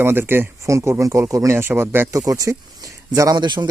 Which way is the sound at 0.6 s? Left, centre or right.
Right.